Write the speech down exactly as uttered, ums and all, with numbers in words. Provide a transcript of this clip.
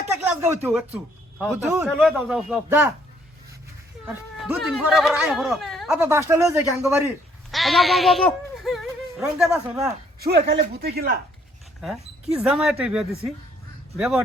একটা ক্লাস গাইতো একটু। বুঝছুন? লয়ে যাও যাও যাও। যা, আর দুদিন পরে পরে আয় পর আবার বাসটা লয়ে যাই গাঙ্গ বাড়ি। যাও যাও যাও যাও। রঙে বাসো না শুয়ে খালে ভূতে খিলা। হ্যাঁ, কি জামাই একটা বিয়া দিছি ব্যবহার।